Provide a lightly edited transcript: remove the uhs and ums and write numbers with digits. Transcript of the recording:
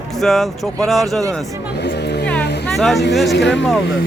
Güzel. Çok para harcadınız. Sadece güneş kremi mi aldın?